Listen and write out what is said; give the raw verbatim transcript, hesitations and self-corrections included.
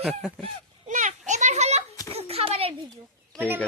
না, এবার হলো খাবারের ভিডিও। ঠিক আছে।